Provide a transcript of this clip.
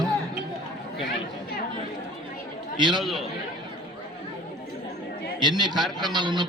ఈరోజు ఎన్ని కార్యక్రమాలు ఉన్న.